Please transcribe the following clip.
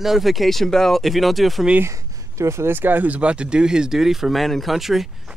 Notification bell. If you don't do it for me, do it for this guy who's about to do his duty for man and country.